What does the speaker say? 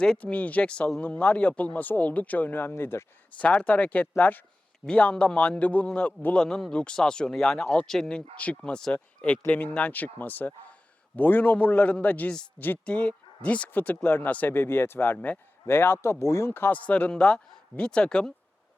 Etmeyecek salınımlar yapılması oldukça önemlidir. Sert hareketler bir anda mandibulanın luksasyonu, yani alt çenenin çıkması, ekleminden çıkması, boyun omurlarında ciddi disk fıtıklarına sebebiyet verme veyahut da boyun kaslarında bir takım